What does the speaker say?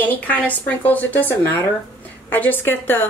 Any kind of sprinkles, it doesn't matter. I just get the